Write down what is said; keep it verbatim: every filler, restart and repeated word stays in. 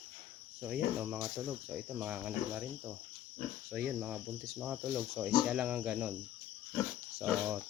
So ayan o mga tulog. So ito mga anak na rin to. So ayan mga buntis mga tulog. So isa lang ang ganon. So.